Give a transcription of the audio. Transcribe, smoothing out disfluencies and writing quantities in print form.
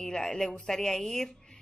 le gustaría ir.